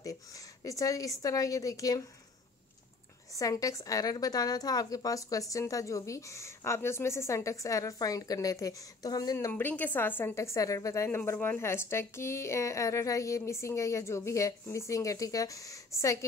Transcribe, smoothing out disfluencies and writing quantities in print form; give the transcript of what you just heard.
इस तरह ये देखिए, सिंटैक्स एरर बताना था, आपके पास क्वेश्चन था जो भी, आपने उसमें से syntax error find करने थे, तो हमने नंबरिंग के साथ सिंटैक्स एरर बताए। नंबर 1 हैशटैग की एरर है, ये मिसिंग है या जो भी है मिसिंग है, ठीक है। सेकंड।